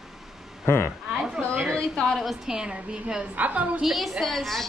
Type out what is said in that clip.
Huh. I totally thought it was Tanner because I thought it was he says.